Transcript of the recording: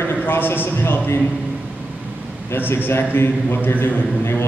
In the process of helping, that's exactly what they're doing, and they will.